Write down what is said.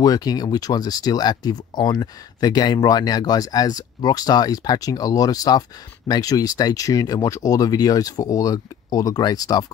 Working and which ones are still active on the game right now, guys. As Rockstar is patching a lot of stuff, make sure you stay tuned and watch all the videos for all the great stuff.